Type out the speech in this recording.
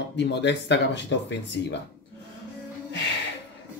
Di modesta capacità offensiva.